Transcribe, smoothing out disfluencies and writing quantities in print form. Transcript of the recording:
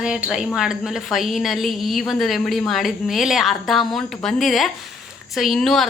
Try ಮಾಡಿದ್ಮೇಲೆ finally ಈ ಒಂದು ರೆಮಿಡಿ ಮಾಡಿದ ಮೇಲೆ ಅರ್ಧ ಅಮೌಂಟ್ ಬಂದಿದೆ. ಸೊ ಇನ್ನೂ.